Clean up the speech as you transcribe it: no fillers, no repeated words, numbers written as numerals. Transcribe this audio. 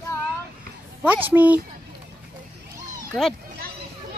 Watch me. Good.